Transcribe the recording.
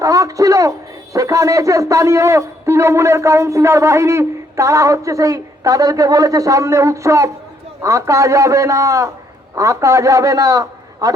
আঁকছিল, সেখানে এসে স্থানীয় তৃণমূলের কাউন্সিলর বাহিনী তারা হচ্ছে সেই তাদেরকে বলেছে সামনে উৎসব, আঁকা যাবে না, আঁকা যাবে না। আর